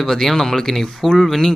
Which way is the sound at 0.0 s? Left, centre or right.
Centre.